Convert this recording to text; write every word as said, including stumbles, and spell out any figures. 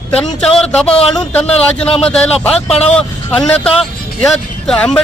त्यांच्यावर दबाव आणून त्यांना राजीनामा द्यायला भाग पाडावं, अन्यथा या आंबेडकर.